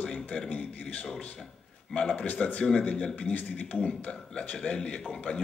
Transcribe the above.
In termini di risorse, ma la prestazione degli alpinisti di punta, Lacedelli e compagni.